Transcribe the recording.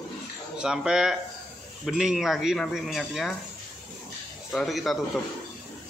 Sampai bening lagi nanti minyaknya. Setelah itu kita tutup.